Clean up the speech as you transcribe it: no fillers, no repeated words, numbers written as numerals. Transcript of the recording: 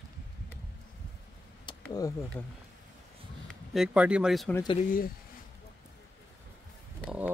एक पार्टी हमारी सोने चली गई है।